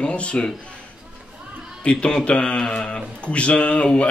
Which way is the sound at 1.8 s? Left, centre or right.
Left.